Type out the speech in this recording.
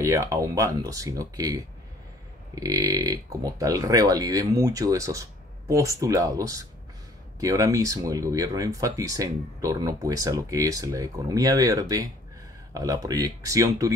A un bando, sino que como tal revalide mucho de esos postulados que ahora mismo el gobierno enfatiza en torno pues a lo que es la economía verde, a la proyección turística.